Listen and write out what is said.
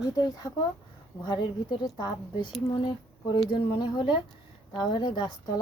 ভিতরেই থাকো। ঘরের ভিতরে তাপ বেশি প্রয়োজন মনে হলে তাহলে গাছতলা।